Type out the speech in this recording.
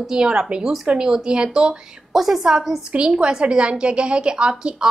होती हैं और आपने यूज़ करनी होती हैं, तो उस हिसाब से स्क्रीन को ऐसा डिज़ाइन किया गया है कि आपकी।